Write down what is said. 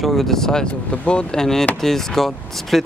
Show you the size of the boat, and it is got split.